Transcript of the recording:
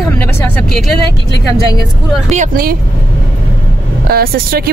हमने बस यहाँ से केक लेना है, केक लेके हम जाएंगे स्कूल। और भी अपनी सिस्टर की।